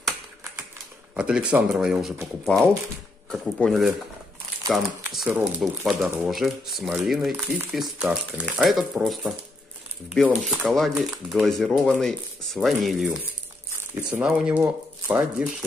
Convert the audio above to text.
От Александрова я уже покупал. Как вы поняли, там сырок был подороже, с малиной и фисташками. А этот просто в белом шоколаде, глазированный с ванилью. И цена у него подешевле.